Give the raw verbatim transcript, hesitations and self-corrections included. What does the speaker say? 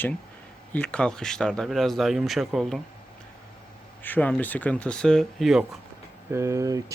İlk kalkışlarda biraz daha yumuşak oldum. Şu an bir sıkıntısı yok. Ee,